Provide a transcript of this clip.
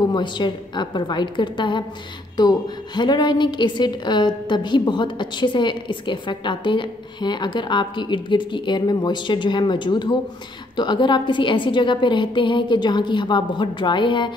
Moisture provide करता है। तो हाइलुरोनिक एसिड तभी बहुत अच्छे से इसके इफ़ेक्ट आते हैं अगर आपकी इर्द गिर्द की एयर में मॉइस्चर जो है मौजूद हो। तो अगर आप किसी ऐसी जगह पे रहते हैं कि जहाँ की हवा बहुत ड्राई है।